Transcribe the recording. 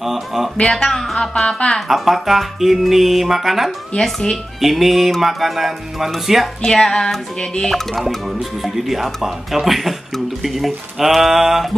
Binatang apa-apa? Apakah ini makanan? Iya sih. Ini makanan manusia? Iya, bisa jadi. Kurang nih kalau ini Squishy Daddy apa? Apa ya? Bentuknya gini.